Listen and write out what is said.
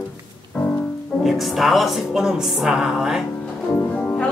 Jak stála si v onom sále.